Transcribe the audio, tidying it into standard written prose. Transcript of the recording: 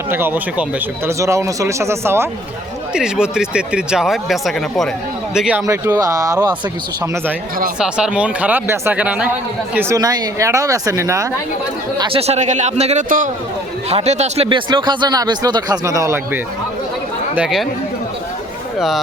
টাকা অবশ্যই কম বেশি হবে। তাহলে জোড়া 39,000 চাওয়া, 30, 32, 33 যা হয় বেচা কেনা পরে। দেখি আমরা একটু আরো আছে কিছু, সামনে যাই। চাচার মন খারাপ, বেচা কেনা নাই, কিছু নাই, এটাও বেচেনি না। আসে সারে গেলে আপনাদের তো হাটে তো আসলে বেচলেও খাজনা, না বেচলেও তো খাজনা দেওয়া লাগবে। দেখেন।